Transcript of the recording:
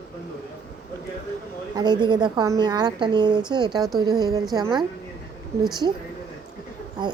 আর এইদিকে দেখো আমি আর একটা নিয়ে নিয়েছি, এটাও তৈরি হয়ে গেছে আমার লুচি। আর।